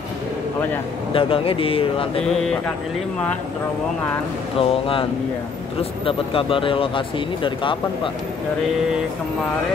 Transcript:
Apanya? Dagangnya di lantai berapa? Di kaki lima, terowongan. Terowongan. Iya. Terus dapat kabar relokasi ini dari kapan, Pak? Dari kemarin.